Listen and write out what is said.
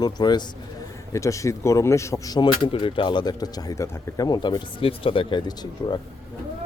Dress, এটা শীত গরম নেই, সবসময় কিন্তু এটা আলাদা একটা চাহিদা থাকে, কেমন? তো আমি এটা স্লিভসটা দেখাই দিচ্ছি একটু।